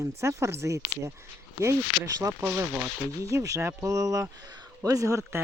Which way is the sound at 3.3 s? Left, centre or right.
Right.